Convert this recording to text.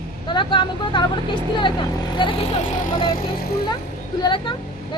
তারা আমি বলে তারা বলে কেস তুলে রাখতাম, তারা কেস মানে কেস তুললাম, তুলে রাখতাম।